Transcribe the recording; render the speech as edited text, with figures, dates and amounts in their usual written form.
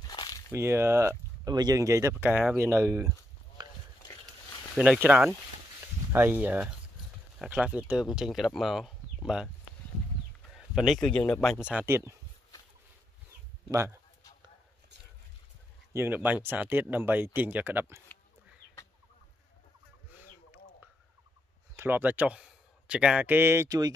វាយើងនិយាយទៅផ្កាវានៅច្រើនហើយខ្លះវាទើបចេញក្តាប់មកបាទប៉ុន្នេះគឺយើងនៅបាញ់ភាសាទៀតបាទយើងនៅបាញ់ភាសាទៀតដើម្បីទាញយកក្តាប់ធ្លាប់តែចុះចកាគេជួយ។